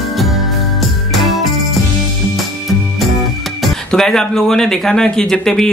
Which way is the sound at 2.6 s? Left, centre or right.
Centre.